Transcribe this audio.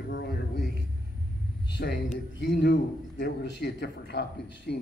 Earlier week, saying that he knew they were going to see a different Hopkins team.